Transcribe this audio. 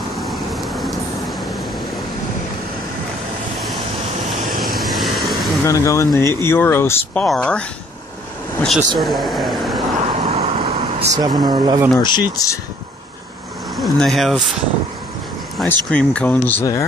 We're going to go in the Eurospar, which is sort of like a 7 or 11 or Sheets, and they have ice cream cones there.